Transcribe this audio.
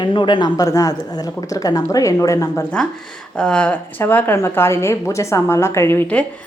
என்னோடய நம்பர் தான் அது. அதில் கொடுத்துருக்க நம்பரும் என்னோடய நம்பர் தான். செவ்வாய்க்கிழமை காலையிலே பூஜை சாமான்லாம் கழுவிட்டு.